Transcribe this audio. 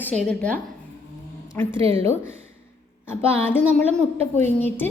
ചെയ്തിടുക, അത്രയേ ഉള്ളൂ. അപ്പോൾ ആദ്യം നമ്മൾ മുട്ട പുഴുങ്ങിയിട്ട്.